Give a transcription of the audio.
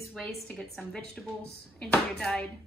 Ways to get some vegetables into your diet.